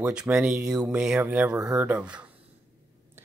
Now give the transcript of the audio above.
Which many of you may have never heard of.